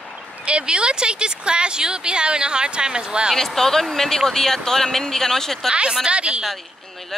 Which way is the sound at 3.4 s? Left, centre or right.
Centre.